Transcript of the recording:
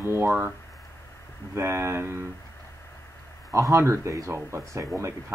More than 100 days old, let's say. We'll make a